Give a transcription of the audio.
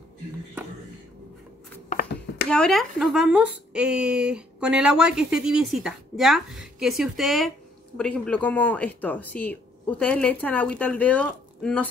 Y ahora nos vamos con el agua que esté tibiecita, ¿ya? Que si usted, por ejemplo, como esto, si ustedes le echan agüita al dedo, no se